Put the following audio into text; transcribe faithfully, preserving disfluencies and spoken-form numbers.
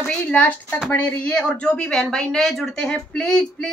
अभी लास्ट तक बने रहिए और जो भी बहन भाई नए जुड़ते हैं प्लीज प्लीज।